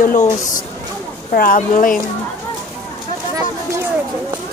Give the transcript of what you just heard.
Problem. Not here.